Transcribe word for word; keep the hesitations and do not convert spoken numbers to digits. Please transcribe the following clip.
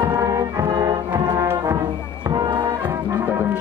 Gita.